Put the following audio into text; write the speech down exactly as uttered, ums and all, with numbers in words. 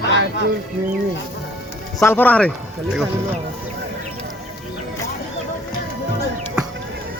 চাল পরা হারে।